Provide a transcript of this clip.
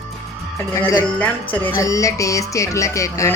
കണ്ടില്ലേ, അതെല്ലാം ചെറിയ നല്ല ടേസ്റ്റി ആയിട്ടുള്ള കേക്കാണ്.